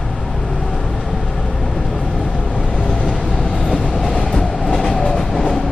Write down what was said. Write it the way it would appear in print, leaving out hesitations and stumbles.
(no speech)